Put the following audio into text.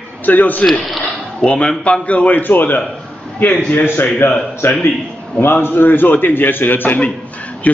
这就是我们帮各位做的电解水的整理。我们帮各位做电解水的整理。就。